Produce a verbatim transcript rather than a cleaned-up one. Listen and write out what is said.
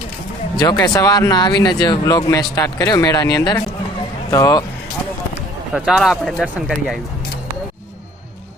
જો કે સવારના આવીને જ વ્લોગ મેં સ્ટાર્ટ કર્યો મેળાની અંદર. તો તો ચાલો આપણે દર્શન કરી આવ્યું.